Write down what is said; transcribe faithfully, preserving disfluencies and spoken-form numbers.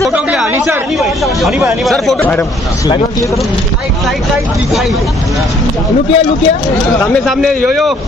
Photo के Honey sir, sir photo. Madam. Look here, look here. सामने सामने, यो यो।